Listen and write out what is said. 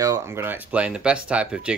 I'm going to explain the best type of jig.